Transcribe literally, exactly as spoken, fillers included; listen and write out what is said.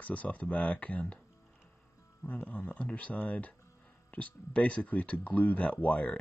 Excess off the back and run it on the underside, just basically to glue that wire.